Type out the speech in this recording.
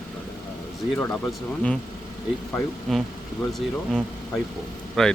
077 85 000 54. Right.